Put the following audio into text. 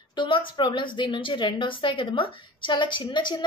2 marks problems దీని నుంచి 2 వస్తాయి కదమ్మా. చాలా చిన్న చిన్న.